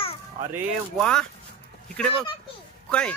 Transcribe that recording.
अरे वा, इकडे बघ काय.